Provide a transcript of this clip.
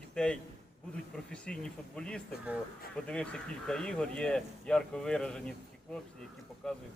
Дітей будуть професійні футболісти, бо подивився кілька ігор, є ярко виражені такі хлопці, які показують.